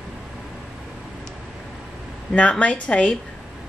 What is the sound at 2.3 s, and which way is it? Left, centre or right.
Speech, centre.